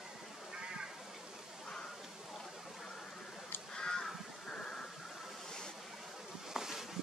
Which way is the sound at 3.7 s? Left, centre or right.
Centre.